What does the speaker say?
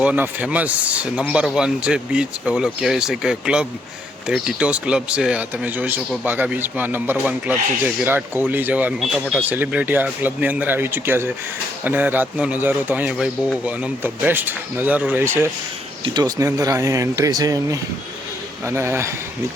ગોવાના famous number 1 જે beach ઓલો કહેવાય છે કે ક્લબ, તે ટીટોસ ક્લબ છે. આ તમે જોઈ શકો, બાગા બીચમાં નંબર 1 ક્લબ છે, જે વિરાટ કોહલી જેવા મોટા મોટા સેલિબ્રિટી આ ક્લબની અંદર આવી ચૂક્યા છે. અને રાતનો નજારો તો અહીંયા ભાઈ બહુ one of the best નજારો રહે છે ટીટોસની અંદર. અહીંયા એન્ટ્રી છે એમની અને નીચે.